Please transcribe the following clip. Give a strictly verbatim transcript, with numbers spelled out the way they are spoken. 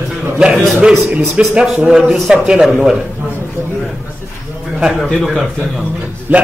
لا، ال space ال space نفسه هو دي ال subtalar اللي هو ده. Talocalcaneal. لا.